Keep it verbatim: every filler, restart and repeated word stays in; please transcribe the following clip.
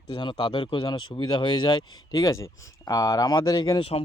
যেন তাদেরকেও যেন সুবিধা হয়ে যায়, ঠিক আছে। আর আমাদের এখানে।